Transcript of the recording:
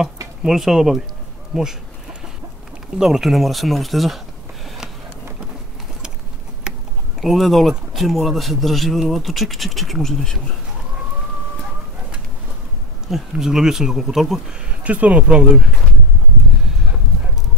Može se ovo obavi? Može. Dobro, tu ne mora se mnogo steza. Ovde dole će mora da se drži, verovatno. Čekaj, čekaj, čekaj, možda neće mora. Ne, zaglavio sam ga koliko toliko. Čisto ono da probam da vidim.